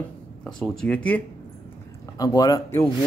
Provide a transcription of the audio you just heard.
Tá soltinho aqui. Agora eu vou.